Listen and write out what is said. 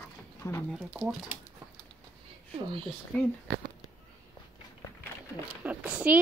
Let me record. Show me the screen. Let's see.